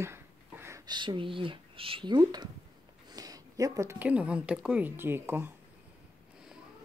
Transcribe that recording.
Швеи шьют. Я подкину вам такую идейку.